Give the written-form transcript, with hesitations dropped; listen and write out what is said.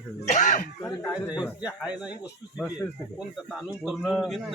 काय नाही, जे आहे ना ही वस्तुस्थिती आहे. कोण ताणून घेत.